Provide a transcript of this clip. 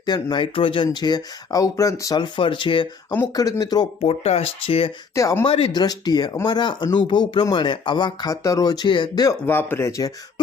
તે નાઇટ્રોજન છે, આ ઉપરાંત સલ્ફર છે, અમુક ખેડૂત મિત્રો પોટાશ છે. તે અમારી દ્રષ્ટિએ, અમારા અનુભવ પ્રમાણે આવા ખાતરો છે તે વાપરે છે.